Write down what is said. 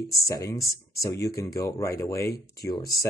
Settings, so you can go right away to your